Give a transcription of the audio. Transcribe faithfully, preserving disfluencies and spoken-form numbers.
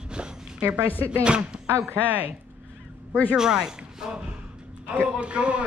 Everybody sit down. Okay. Where's your right? Oh, oh my God.